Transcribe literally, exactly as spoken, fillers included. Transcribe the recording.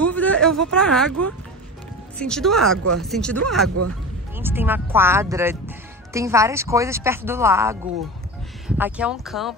Dúvida, eu vou pra água. Sentido água, sentido água. Gente, tem uma quadra, tem várias coisas perto do lago. Aqui é um campo.